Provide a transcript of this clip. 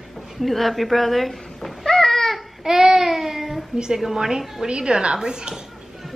You love your brother? You say good morning? What are you doing, Aubrey?